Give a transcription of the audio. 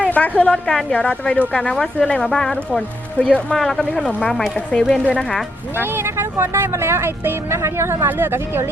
ไปขึ้นรถกันเดี๋ยวเราจะไปดูกันนะว่าซื้ออะไรมาบ้างนะทุกคนคือเยอะมากแล้วก็มีขนมมาใหม่จากเซเว่นด้วยนะคะ นี่นะคะทุกคนได้มาแล้วไอติมนะคะ ที่เราทำมาเลือกกับพี่เกลล